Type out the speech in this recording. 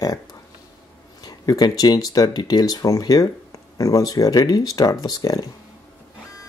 App. You can change the details from here, and once you are ready, start the scanning.